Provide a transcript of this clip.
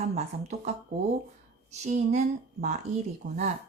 마3 똑같고 C는 마1이구나.